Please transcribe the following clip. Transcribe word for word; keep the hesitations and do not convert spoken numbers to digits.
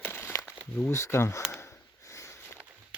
Wyłuskam.